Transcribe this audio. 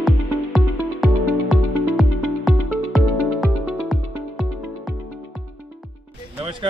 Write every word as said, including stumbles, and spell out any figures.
नमस्कार.